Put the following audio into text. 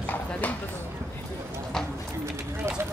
De adentro todavía.